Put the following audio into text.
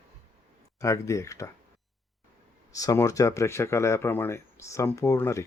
अगदी एकटा. समोरच्या प्रेक्षकालयाप्रमाणे संपूर्ण.